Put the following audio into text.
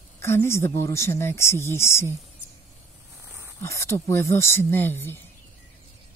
Κανείς δεν μπορούσε να εξηγήσει αυτό που εδώ συνέβη.